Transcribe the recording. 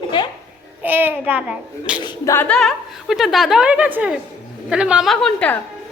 হ্যাঁ? এ দাদা। দাদা, ওটা দাদা হয়ে গেছে। তাহলে মামা কোনটা?